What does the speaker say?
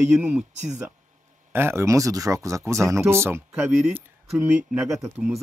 N'Umukiza. Uyu munsi dushobora kuza kubuza abantu Tito gusoma. 2:13.